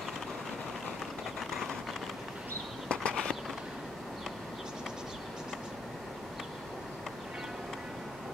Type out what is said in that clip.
(no speech)